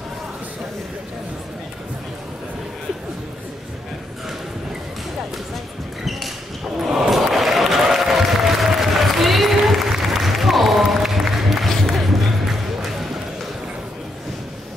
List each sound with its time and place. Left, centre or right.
6.0 s basketball bounce: centre
6.8 s applause: centre